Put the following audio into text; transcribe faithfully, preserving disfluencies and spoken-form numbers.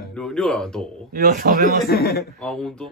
りょりょうらはどう？いや、食べますよ。あ、本当？